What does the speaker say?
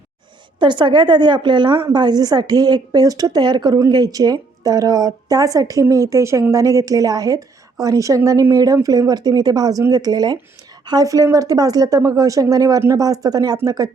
तर सगळ्यात आधी आपल्याला भाजीसाठी एक पेस्ट तयार करून घ्यायची आहे. तर त्यासाठी मी इथे शेंगदाणे घेतलेले आहेत आणि शेंगदाणे मीडियम फ्लेमवरती मी इथे भाजून घेतलेले आहे. हाय फ्लेमवरती भाजलं तर मग शेंगदाणे वरनं भाजतात आणि आतनं कच्चे.